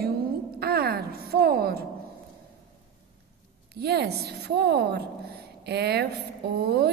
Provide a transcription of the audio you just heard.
U R, four. Yes, four. F O.